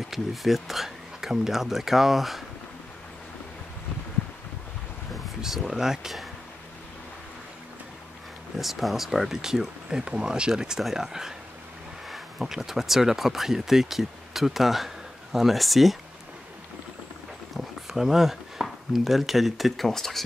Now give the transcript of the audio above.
Avec les vitres comme garde-corps. La vue sur le lac. L'espace barbecue et pour manger à l'extérieur. Donc la toiture de la propriété qui est tout en acier. Donc vraiment une belle qualité de construction.